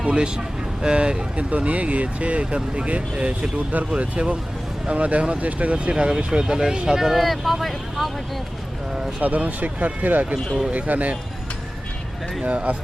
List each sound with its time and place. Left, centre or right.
0.0 s speech: right
1.5 s speech: right; by 8.1 s centre
9.2 s speech: right
12.5 s speech: right